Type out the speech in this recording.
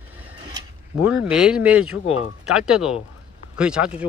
물 매일매일 주고 딸 때도 거의 자주 주고.